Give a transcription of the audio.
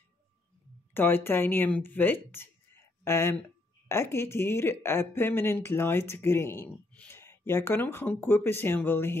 Titanium wit. Ek het hier 'n permanent light green. Jy kan hom gaan koop as jy hom wil hê.